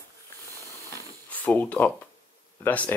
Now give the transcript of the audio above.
Fold up this